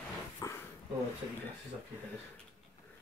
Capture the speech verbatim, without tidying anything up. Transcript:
Oh, take your glasses off your head.